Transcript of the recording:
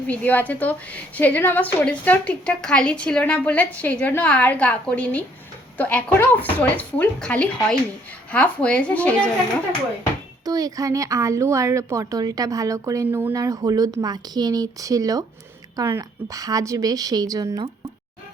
Video আছে, তো সেই জন্য আমার স্টোরেজটাও ঠিকঠাক খালি ছিল না বলে সেই জন্য আর গা করিনি। তো এখনও স্টোরেজ ফুল খালি হয়নি, হাফ হয়েছে সেই জন্য। তো এখানে আলু আর পটলটা ভালো করে নুন আর হলুদ মাখিয়ে নিচ্ছিল, কারণ ভাজবে সেই জন্য।